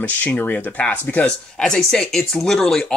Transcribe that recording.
Machinery of the Past, because, as I say, it's literally